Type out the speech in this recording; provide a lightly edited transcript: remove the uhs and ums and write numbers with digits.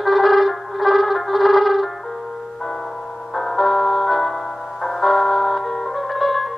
(no speech)